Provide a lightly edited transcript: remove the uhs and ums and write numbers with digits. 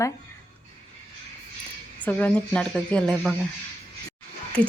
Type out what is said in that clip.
सगळं नीटनाटकं केलंय बघा.